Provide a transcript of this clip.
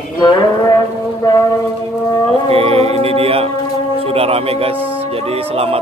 Oke, ini dia sudah rame guys. Jadi selamat.